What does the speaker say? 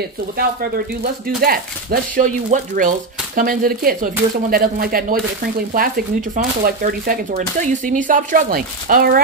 So without further ado, let's do that. Let's show you what drills come into the kit. So if you're someone that doesn't like that noise of the crinkling plastic, mute your phone for like 30 seconds or until you see me stop struggling. All right.